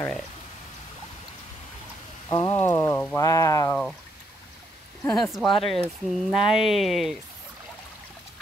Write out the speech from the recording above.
All right. Oh, wow. This water is nice.